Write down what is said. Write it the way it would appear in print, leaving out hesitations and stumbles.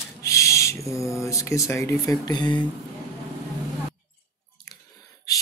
इसके side effect हैं।